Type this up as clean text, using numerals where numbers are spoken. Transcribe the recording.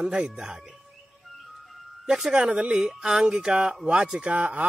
ಇದ್ದ ಹಾಗೆ. ಯಕ್ಷಗಾನದಲ್ಲಿ ಆಂಗಿಕ, ವಾಚಿಕ,